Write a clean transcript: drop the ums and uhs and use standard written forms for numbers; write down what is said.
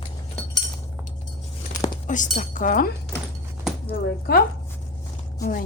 Ось така велика. Маленька.